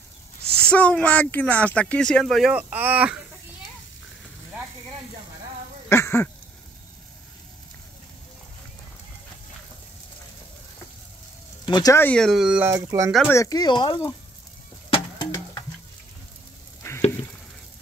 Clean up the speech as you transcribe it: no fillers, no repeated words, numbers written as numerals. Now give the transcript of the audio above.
Su máquina, hasta aquí siendo yo. Ah. Mirá qué gran llamarada, güey. Mucha, ¿y la plangana de aquí o algo?